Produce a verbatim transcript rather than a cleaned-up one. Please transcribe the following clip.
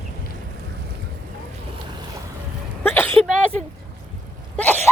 Imagine.